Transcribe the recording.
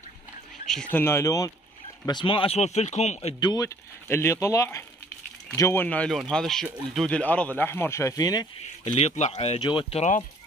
شلت النايلون، بس ما اسولف لكم الدود اللي طلع جوا النايلون. هذا الدود الأرض الأحمر شايفينه اللي يطلع جوا التراب.